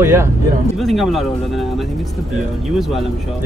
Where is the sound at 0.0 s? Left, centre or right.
Centre.